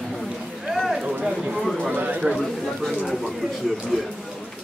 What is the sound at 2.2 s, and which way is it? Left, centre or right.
Speech, centre.